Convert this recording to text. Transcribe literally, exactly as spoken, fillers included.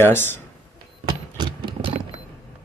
Yes.